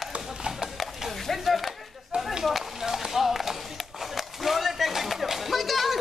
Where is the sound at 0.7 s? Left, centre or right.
Centre.